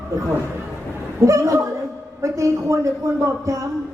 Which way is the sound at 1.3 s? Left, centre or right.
Right.